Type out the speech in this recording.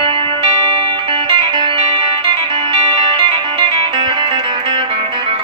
(no speech)